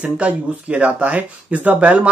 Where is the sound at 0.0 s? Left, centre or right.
Right.